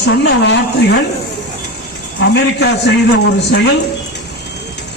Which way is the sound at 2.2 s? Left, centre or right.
Left.